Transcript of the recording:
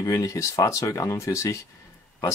Gewöhnliches Fahrzeug an und für sich, was